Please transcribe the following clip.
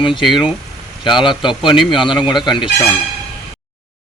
చేయడం చాలా తప్పు అని మేము అందరం కూడా ఖండిస్తూ ఉన్నాం.